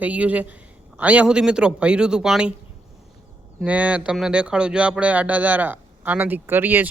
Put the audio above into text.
થઈ ગયું છે. અહીંયા સુધી મિત્રો ભર્યું હતું પાણી. ને તમને દેખાડું, જો આપણે આડાદાર આનાથી કરીએ.